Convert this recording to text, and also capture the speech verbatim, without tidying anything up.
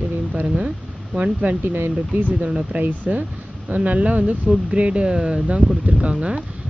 தெரியும் பாருங்கள். One twenty nine rupees இதோட ப்ரைஸு. நல்லா வந்து ஃபுட் கிரேடு தான் கொடுத்துருக்காங்க.